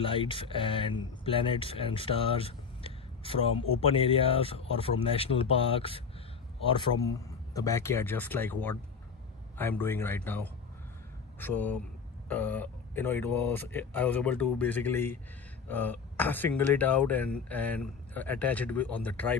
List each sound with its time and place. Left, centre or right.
0.0 s speech: centre